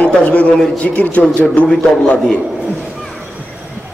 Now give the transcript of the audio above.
মমতাজ বেগমের জিকির চলছে ডুবি তবলা দিয়ে।